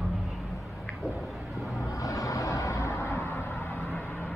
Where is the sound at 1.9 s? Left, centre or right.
Left.